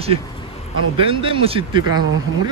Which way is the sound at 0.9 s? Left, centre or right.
Centre.